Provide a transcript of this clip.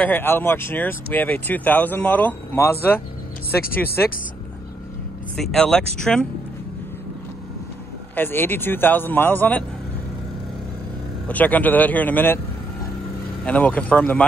Right here at Alamo Auctioneers, we have a 2000 model Mazda 626. It's the LX trim. Has 82,000 miles on it. We'll check under the hood here in a minute, and then we'll confirm the